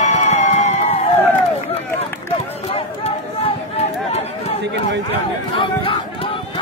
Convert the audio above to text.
Second भइन्छ।